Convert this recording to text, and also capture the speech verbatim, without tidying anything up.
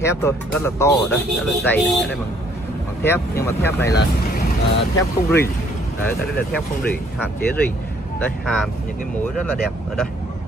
Thép thôi, rất là to ở đây, rất là dày này, cái này bằng, bằng thép, nhưng mà thép này là à, thép không rỉ. Đấy, cái đây là thép không rỉ, hạn chế rỉ. Đây, hàn những cái mối rất là đẹp ở đây.